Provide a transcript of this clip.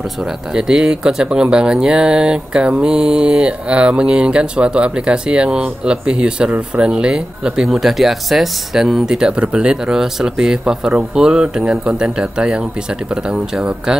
Persuratan. Jadi konsep pengembangannya kami menginginkan suatu aplikasi yang lebih user friendly, lebih mudah diakses dan tidak berbelit, terus lebih powerful dengan konten data yang bisa dipertanggungjawabkan.